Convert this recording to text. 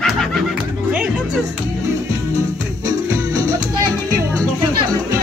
Hey,